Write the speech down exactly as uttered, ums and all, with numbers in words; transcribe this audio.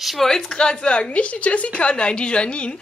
Ich wollte es gerade sagen, nicht die Jessica, nein, die Janine.